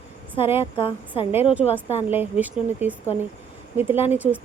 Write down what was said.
సరే అక్క, సండే రోజు వస్తానులే విష్ణుని తీసుకొని. మిథులాని చూస్తూ.